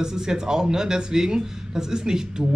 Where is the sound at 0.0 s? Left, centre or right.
Centre.